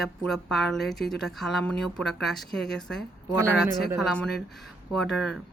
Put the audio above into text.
পুরো পার্লের যে দুটা খালামণিও পুরো ক্রাশ খেয়ে গেছে। অর্ডার আছে, খালামণির অর্ডার।